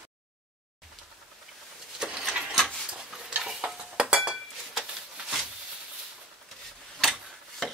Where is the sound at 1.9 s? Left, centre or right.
Centre.